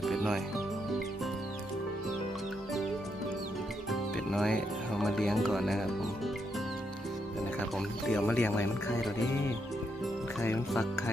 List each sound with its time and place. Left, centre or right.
0.0 s music: centre
3.8 s music: centre
7.8 s speech: centre
10.4 s speech: centre